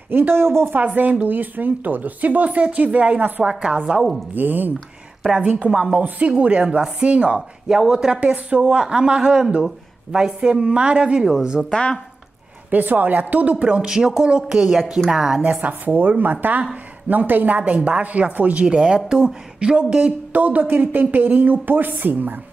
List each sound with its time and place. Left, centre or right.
0.1 s speech: right
0.7 s speech: right
4.3 s speech: right
5.4 s speech: right
5.7 s speech: centre
5.9 s speech: right
6.3 s speech: right
7.3 s speech: centre
8.2 s speech: right
12.7 s speech: right
13.8 s speech: centre
14.7 s speech: centre
15.4 s speech: right